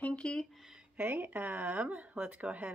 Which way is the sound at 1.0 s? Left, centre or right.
Right.